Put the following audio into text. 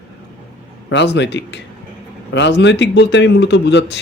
রাজনৈতিক। রাজনৈতিক বলতে আমি মূলত বোঝাচ্ছি।